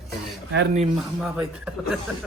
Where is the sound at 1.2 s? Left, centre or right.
Centre.